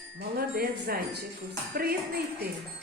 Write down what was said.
Молодець, зайчику, спритний ти.